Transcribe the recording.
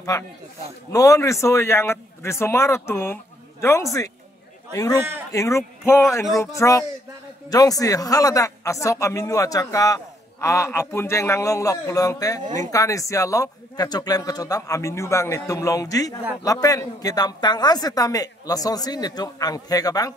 Aphan. Non riso ejang risomar atum jongsi ingrup pho, ingrup throk, jongsi haladak asok aminu achaka apunjeng nanglonglok pulote ningkan isi along kachoklem kachodam aminu abang netum longji, lapen kedamtang an setame lasonsi netum angthek abang.